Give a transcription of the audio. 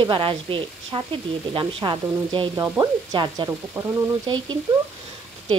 এবার আসবে। সাথে দিয়ে দিলাম স্বাদ অনুযায়ী লবণ, যার যার উপকরণ অনুযায়ী কিন্তু।